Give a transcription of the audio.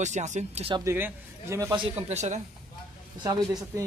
यहाँ से जैसे आप देख रहे हैं, ये मेरे पास एक कंप्रेसर है, जैसे आप ये देख सकते हैं।